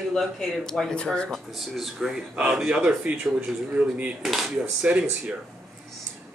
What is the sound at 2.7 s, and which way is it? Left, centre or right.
Speech, centre.